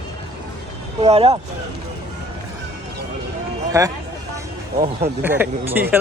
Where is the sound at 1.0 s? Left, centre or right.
Centre.